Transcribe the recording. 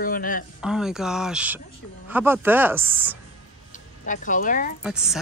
Ruin it. Oh my gosh. How about this? That color? That's